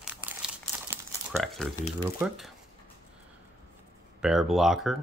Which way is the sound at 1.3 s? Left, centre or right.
Centre.